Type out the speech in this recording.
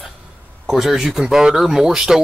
Of course, there's your converter, more storage.